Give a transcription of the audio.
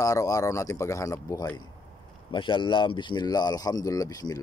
Araw-araw natin paghahanap buhay. Mashallah, bismillah, alhamdulillah, bismillah.